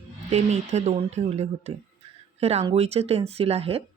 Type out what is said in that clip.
ते मी इथे दोन ठेवले होते. हे रांगोळीचे स्टेन्सिल आहेत.